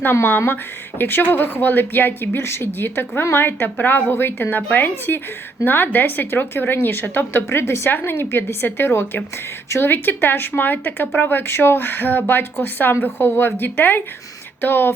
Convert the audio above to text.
Мама, якщо ви виховали 5 і більше діток, ви маєте право вийти на пенсію на 10 років раніше, тобто при досягненні 50 років. Чоловіки теж мають таке право, якщо батько сам виховував дітей, то